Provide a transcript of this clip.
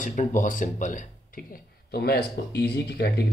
Statement बहुत simple है, ठीक है। तो मैं इसको ईजी की कैटेगरी।